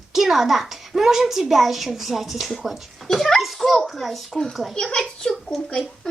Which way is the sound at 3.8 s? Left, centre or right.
Centre.